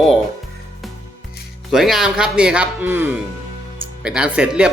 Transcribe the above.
สวยงามครับนี่ครับ เป็นอันเสร็จเรียบ